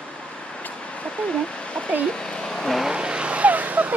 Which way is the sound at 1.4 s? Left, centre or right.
Left.